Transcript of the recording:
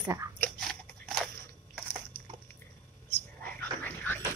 Bismillahirrahmanirrahim.